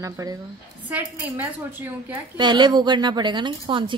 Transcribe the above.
पड़ेगा। सेट नहीं, मैं सोच रही हूँ क्या कि पहले वो करना पड़ेगा ना कि कौन सी।